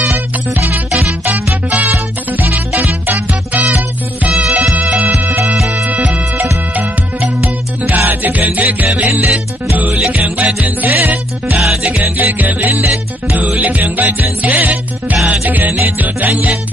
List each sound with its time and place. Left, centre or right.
1.3 s music: right
4.3 s music: centre
5.2 s music: right
5.9 s music: right
7.4 s music: right
9.0 s music: right
9.8 s music: right
11.6 s music: centre
12.0 s music: right